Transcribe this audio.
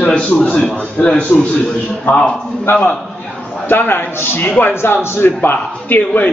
个数字，这个数字。好，那么当然习惯上是把电位。